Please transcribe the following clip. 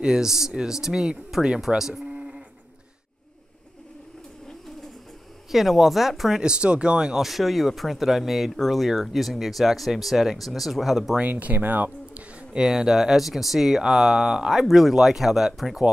is to me pretty impressive. Okay, now while that print is still going, I'll show you a print that I made earlier using the exact same settings, and this is how the brain came out. And as you can see, I really like how that print quality